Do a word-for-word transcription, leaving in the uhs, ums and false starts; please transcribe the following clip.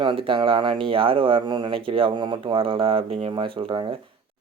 வந்துட்டாங்களா, ஆனால் நீ யார் வரணும்னு நினைக்கிறியோ அவங்க மட்டும் வரலடா அப்படிங்கிற மாதிரி சொல்கிறாங்க.